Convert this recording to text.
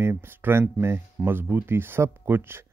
Strength में मजबूती सब कुछ।